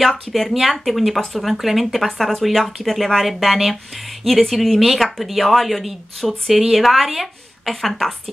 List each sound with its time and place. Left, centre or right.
0.3 s a woman's voice: centre